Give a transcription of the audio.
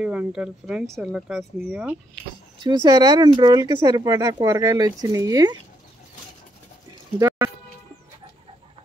వంకాయలు ఫ్రెండ్స్ ఎలా కాసినాయో చూసారా? 2 రోజులకి సరిపడా కూరగాయలు వచ్చినాయి.